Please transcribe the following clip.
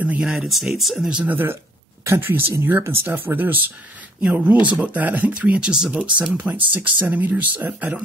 In the United States, and there's another countries in Europe and stuff where there's, you know, rules about that. I think 3 inches is about 7.6 centimeters. I don't